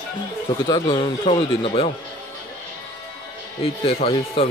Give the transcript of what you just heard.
저렇게 작은 프라모델도 있나봐요. 1대 43.